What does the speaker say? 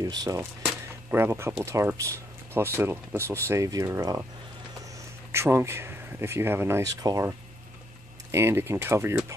So grab a couple tarps. Plus this will save your trunk if you have a nice car, and it can cover your